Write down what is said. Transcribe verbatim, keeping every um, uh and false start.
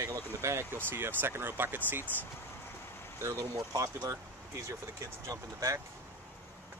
Take a look in the back, you'll see you have second row bucket seats. They're a little more popular, easier for the kids to jump in the back.